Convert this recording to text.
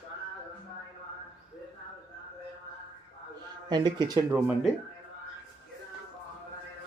And kitchen room అండి.